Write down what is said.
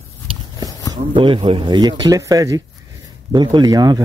ओए होए होए, ये क्लिफ है जी बिल्कुल यहाँ पे।